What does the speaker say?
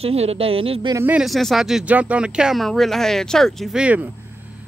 In here today, and it's been a minute since I just jumped on the camera and really had church, you feel me?